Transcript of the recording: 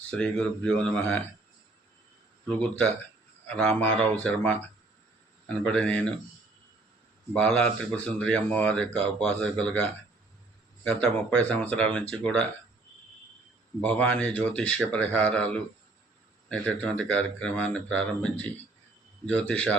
శ్రీ గురుభ్యో నమః. పులుగుర్త రామారావు శర్మ అనబడి నేను బాలా త్రిపుర సుందరి అమ్మవారి యొక్క ఉపాసకులుగా గత 30 సంవత్సరాల నుంచి కూడా భవానీ జ్యోతిష్య పరిహారాలు అనేటటువంటి కార్యక్రమాన్ని ప్రారంభించి జ్యోతిష.